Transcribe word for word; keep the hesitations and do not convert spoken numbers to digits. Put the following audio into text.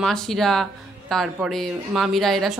মাসিরা, তারপরে মামিরা, এরা।